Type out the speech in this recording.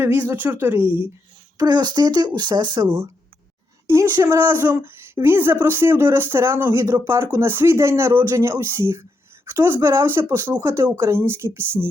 Привіз до Чорториї, пригостити усе село. Іншим разом він запросив до ресторану в гідропарку на свій день народження усіх, хто збирався послухати українські пісні.